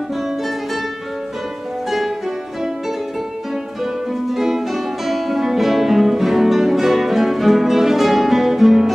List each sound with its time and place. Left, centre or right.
1.9 s music: centre
3.8 s music: centre